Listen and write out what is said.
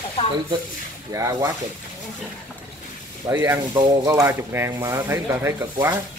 Dạ quá cực. Bởi vì ăn tô có 30 ngàn mà thấy người ta thấy cực quá.